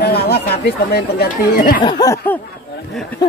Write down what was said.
Lawas habis pemain pengganti.